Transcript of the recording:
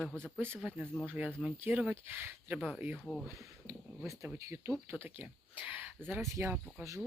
Його записувати, не зможу я змонтувати. Треба його виставити в YouTube, то таке. Зараз я покажу.